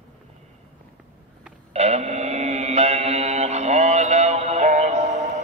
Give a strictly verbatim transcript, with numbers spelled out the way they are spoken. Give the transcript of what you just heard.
أمن خلق.